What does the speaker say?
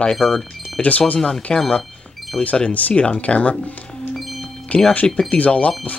I heard. It just wasn't on camera. At least I didn't see it on camera. Can you actually pick these all up before?